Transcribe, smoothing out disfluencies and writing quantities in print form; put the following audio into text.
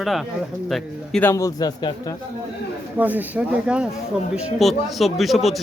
কি দাম বলছে আজকে একটা? 2500 টাকা, 2400। 2400।